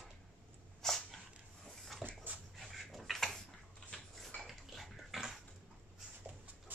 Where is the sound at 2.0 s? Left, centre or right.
Right.